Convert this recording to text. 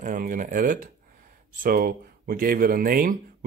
And I'm gonna edit. So we gave it a name.